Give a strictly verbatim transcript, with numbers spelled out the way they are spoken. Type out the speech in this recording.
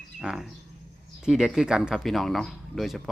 อ่า ที่เด็ดคือกันครับพี่น้องเนาะโดยเฉพาะ